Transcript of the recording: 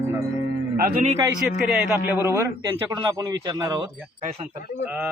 अजूनही काही शेतकरी आहेत आपल्या बरोबर, त्यांच्याकडून आपण विचारणार आहोत. काय सांगतात?